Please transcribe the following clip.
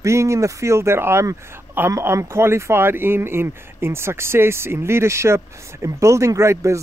Being in the field that I'm qualified in success, in leadership, in building great business.